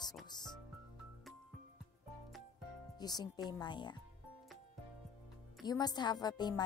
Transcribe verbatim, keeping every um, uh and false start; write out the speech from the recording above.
Pesos using PayMaya. You must have a PayMaya.